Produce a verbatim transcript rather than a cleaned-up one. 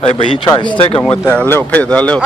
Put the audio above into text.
Hey, but he tried to stick him with that little pit, that little.